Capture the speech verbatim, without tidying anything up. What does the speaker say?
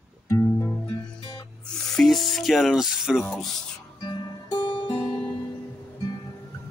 Fiskarens frukost.